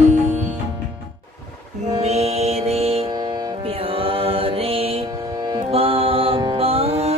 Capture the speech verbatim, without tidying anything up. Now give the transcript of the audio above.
मेरे प्यारे बाबा।